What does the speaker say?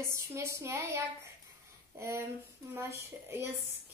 Jest śmiesznie, jak jest.